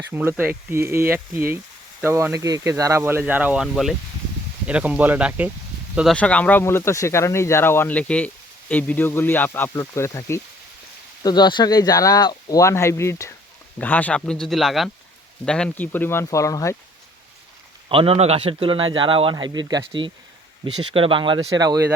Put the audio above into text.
মূলত একটি এই, তবে অনেকে একে যারা বলে, যারা ওয়ান বলে, এরকম বলে ডাকে। তো দর্শক, আমরাও মূলত সে কারণেই যারা ওয়ান লিখে এই ভিডিওগুলি আপলোড করে থাকি। তো দর্শক, এই যারা ওয়ান হাইব্রিড ঘাস আপনি যদি লাগান, দেখেন কি পরিমাণ ফলন হয়। অন্যান্য ঘাসের তুলনায় যারা ওয়ান হাইব্রিড ঘাসটি বিশেষ করে বাংলাদেশের ওয়েদার।